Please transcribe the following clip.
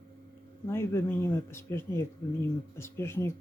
No i wymienimy bezpiecznik. Jak wymienimy bezpiecznik,